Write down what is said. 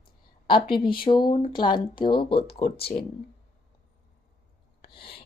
আপনি ভীষণ ক্লান্ত বোধ করছেন।